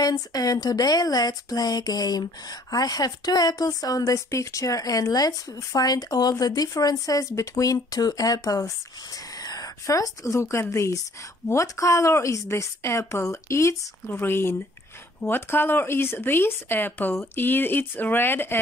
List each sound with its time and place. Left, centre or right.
0.0 s a woman's voice: left